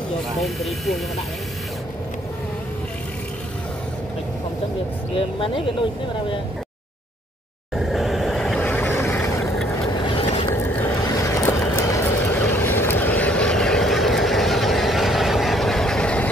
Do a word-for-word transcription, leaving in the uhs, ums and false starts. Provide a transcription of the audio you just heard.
យកបូមសេរីពោះយកមកដាក់អញ្ចឹង តែធំចឹងវាវាមិនទេវាដូចគ្នាបើថាវា។